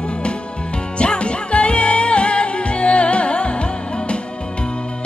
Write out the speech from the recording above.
창가에 앉아.